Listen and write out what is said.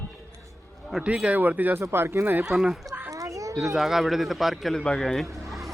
ठीक आहे, वरती जास्त पार्किंग नाही, पण जिथे जागा भेटेल तिथे पार्क केलेच बाकी आहे.